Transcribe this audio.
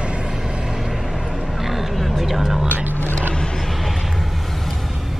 And we don't know why.